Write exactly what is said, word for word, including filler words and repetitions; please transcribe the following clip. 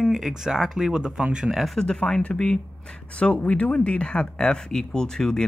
Exactly what the function f is defined to be. So we do indeed have f equal to the